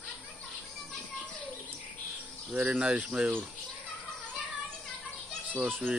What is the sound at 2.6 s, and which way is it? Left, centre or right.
Speech, centre.